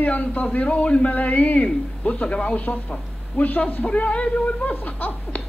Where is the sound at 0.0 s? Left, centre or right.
Left.